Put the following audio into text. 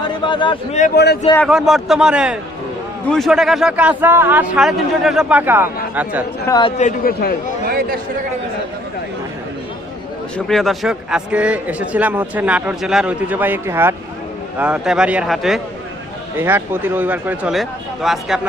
বাজার শুয়ে পড়েছে এখন বর্তমানে 200 টাকা সব কাঁচা আর 350 টাকা সব পাকা। আচ্ছা আচ্ছা। আচ্ছা, এইটুকু। সুপ্রিয় দর্শক, আজকে এসেছিলাম হচ্ছে নাটোর জেলার ঐতিহ্যবাহী একটি হাট, তেবাড়িয়ার হাটে। এই হাট প্রতি রবিবার করে চলে। তো আজকে আপনার